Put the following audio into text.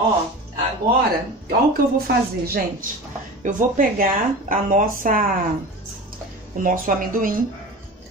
Ó, agora, ó o que eu vou fazer, gente. Eu vou pegar o nosso amendoim.